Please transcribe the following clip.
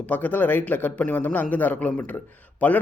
பக்கத்தில் ரைட்டில் கட் பண்ணி வந்தோம்னா அங்கேருந்து அரை கிலோமீட்டர். பல்லடம்.